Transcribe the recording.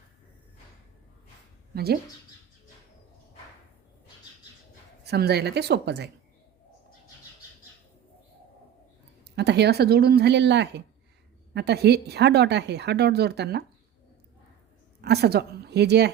म्हणजे समजायला ते सोपं जाईल. आता हे असं जोडून झालेलं आहे. आता हे ह्या डॉट आहे, हा डॉट जोडताना असं हे जे आहे.